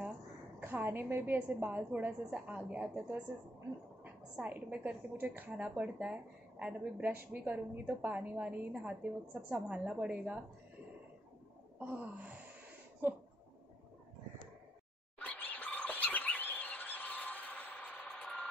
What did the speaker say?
खाने में भी ऐसे बाल थोड़ा सा ऐसे आगे आता है तो ऐसे साइड में करके मुझे खाना पड़ता है। एंड अभी ब्रश भी करूँगी तो पानी वानी नहाते वक्त सब संभालना पड़ेगा।